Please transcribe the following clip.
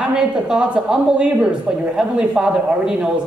The thoughts of unbelievers, but your heavenly Father already knows.